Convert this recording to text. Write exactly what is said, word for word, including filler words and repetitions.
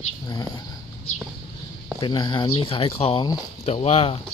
นะฮะ เป็นอาหารมีขายของแต่ว่า